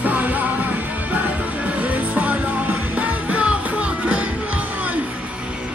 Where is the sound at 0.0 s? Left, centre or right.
Right.